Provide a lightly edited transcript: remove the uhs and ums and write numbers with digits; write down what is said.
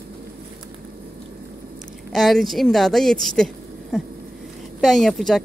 Erdinç imdada yetişti. Ben yapacak.